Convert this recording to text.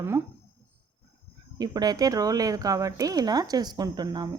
ఇప్పుడైతే రోల్ లేదు కాబట్టి ఇలా చేసుకుంటున్నాము.